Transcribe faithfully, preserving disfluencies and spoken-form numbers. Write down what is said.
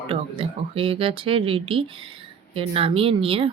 টক দেখো হয়ে গেছে রেডি। এর নামিয়ে নিয়ে।